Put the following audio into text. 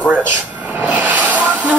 Rich. No.